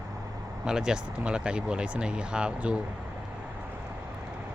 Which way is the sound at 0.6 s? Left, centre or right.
Centre.